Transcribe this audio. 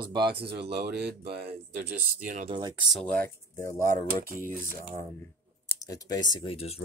Those boxes are loaded, but they're just, you know, they're like select. They're a lot of rookies. It's basically just